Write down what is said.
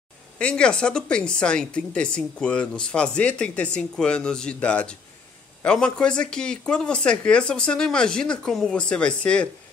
É engraçado pensar em 35 anos, fazer 35 anos de idade. É uma coisa que quando você é criança você não imagina como você vai ser.